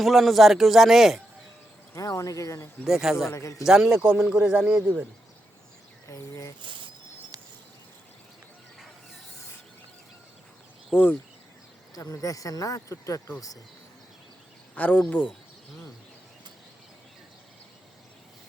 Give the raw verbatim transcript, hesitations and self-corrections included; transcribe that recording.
ফুলানো যার কেউ জানে? হ্যাঁ, অনেকে জানে। দেখা যায়, জানলে কমেন্ট করে জানিয়ে দিবেন। এই যে। কই? আপনি দেখছেন না, ছোট্ট একটা উঠছে। আর উঠবো। হুম।